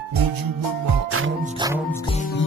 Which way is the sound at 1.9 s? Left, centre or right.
Centre.